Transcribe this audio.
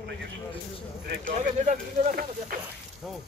Direkt devam.